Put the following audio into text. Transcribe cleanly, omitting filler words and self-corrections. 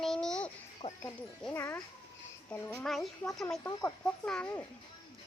ในนี้กดกระดิ่งด้วยนะ แต่รู้ไหมว่าทำไมต้องกดพวกนั้น